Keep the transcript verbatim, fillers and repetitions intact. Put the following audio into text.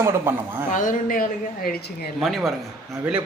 மட்டும் பண்ணோமா? பதினொன்னே காலுக்கு ஆயிடுச்சுங்க. மணி பாருங்க, நான் வெளியே.